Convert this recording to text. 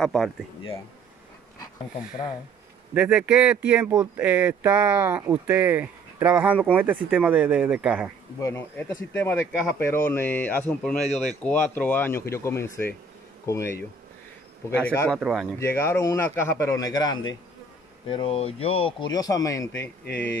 Aparte. Ya. Han comprado. ¿Desde qué tiempo está usted trabajando con este sistema de caja? Bueno, este sistema de caja Perone hace un promedio de 4 años que yo comencé con ellos. Porque hace 4 años. Llegaron una caja Perone grande, pero yo curiosamente